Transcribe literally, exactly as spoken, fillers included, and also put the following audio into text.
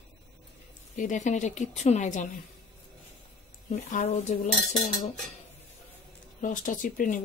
এই দেখেন এটা কিচ্ছু নাই জানে। আমি আরও যেগুলো আছে আরও রসটা চিপড়ে নেব।